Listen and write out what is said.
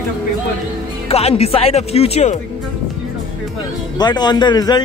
Can't decide a future. But on the result.